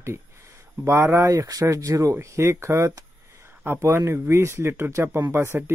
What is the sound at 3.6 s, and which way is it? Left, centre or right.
Speech, right.